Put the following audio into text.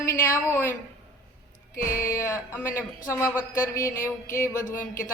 આવીને આવો એમ કે અમે સમાપત કરવી ને એવું કે બધું એમ કે.